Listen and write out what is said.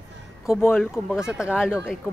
Kubol, kumbaga sa Tagalog ay kubol.